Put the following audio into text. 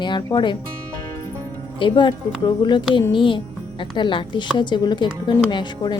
নেওয়ার পরে এবার টুকরোগুলোকে নিয়ে একটা লাঠির সাহায্যে এগুলোকে একটুখানি ম্যাশ করে।